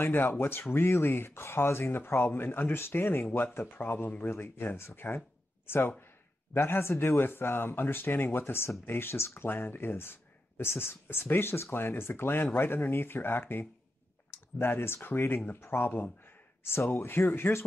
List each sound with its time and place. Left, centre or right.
0.0 s speech: left
16.6 s speech: left